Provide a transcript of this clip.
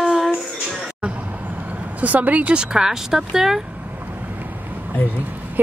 So somebody just crashed up there? I think.